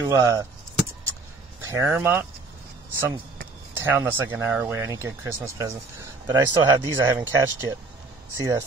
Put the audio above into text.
Paramount, some town that's like an hour away. I need to get Christmas presents, but I still have these I haven't cashed yet. See that?